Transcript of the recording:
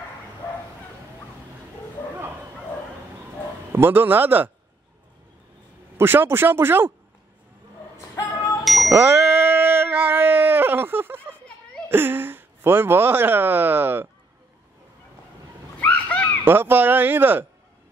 Abandonada. Puxão, puxão, puxão. Aê, garoto. Foi embora. Vai parar ainda.